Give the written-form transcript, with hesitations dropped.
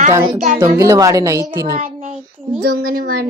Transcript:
దొంగిలివాడినైతిని. దొంగని.